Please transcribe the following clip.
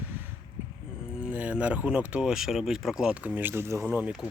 На рахунок того, що робить прокладку між двигуном і куполом.